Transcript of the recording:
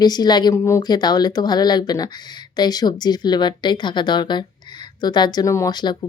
বেশি লাগে মুখে তাহলে তো ভালো লাগবে না, তাই সবজির ফ্লেভারটাই থাকা দরকার। তো তার জন্য মশলা খুব।